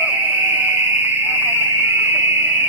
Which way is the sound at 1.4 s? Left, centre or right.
Right.